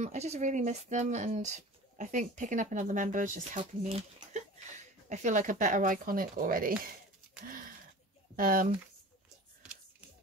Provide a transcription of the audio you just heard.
I just really miss them, and I think picking up another member is just helping me. I feel like a better iKONIC already.